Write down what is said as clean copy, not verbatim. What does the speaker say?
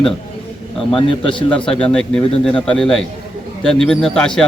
माननीय तहसीलदार साहेब यांना एक निवेदन देण्यात आलेलं आहे. त्या निवेदनाचा आशय.